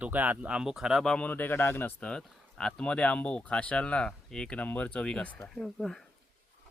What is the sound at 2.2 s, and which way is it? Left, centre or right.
Speech, centre.